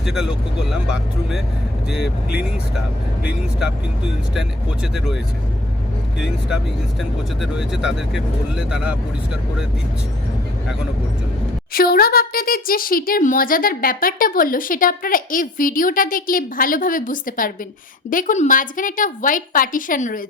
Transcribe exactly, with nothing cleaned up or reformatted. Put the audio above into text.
যেটা লক্ষ্য করলাম, বাথরুমে যে cleaning staff cleaning staff কিন্তু ইনস্ট্যান্ট কোচেতে রয়েছে। Cleaning staff instant কোচেতে রয়েছে, তাদেরকে বললে তারা পরিষ্কার করে দিচ্ছে এখনও পর্যন্ত। সৌরভ আপনাদের যে সিটের মজাদার ব্যাপারটা বললো, সেটা আপনারা এই ভিডিওটা দেখলে ভালোভাবে বুঝতে পারবেন। দেখুন, মাঝখানে একটা হোয়াইট পার্টিশন রয়েছে।